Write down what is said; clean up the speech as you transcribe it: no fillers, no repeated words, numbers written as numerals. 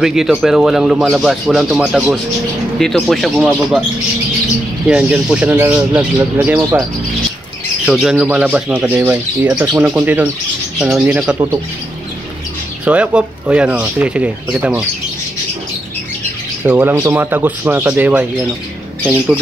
Dito pero walang lumalabas, walang tumatagos. Dito po siya bumababa. Yan, dyan po siya nalalaglag. Lagay mo pa. So, dyan lumalabas mga ka-DIY. I-atras mo ng konti doon. Ano, hindi nakatutok. So, ayop, op. O yan, oh. Sige, sige. Pakita mo. So, walang tumatagos mga ka-DIY. Yan, oh. Yan yung tubig.